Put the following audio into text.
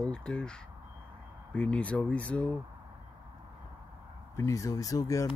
Ist, bin ich sowieso gerne.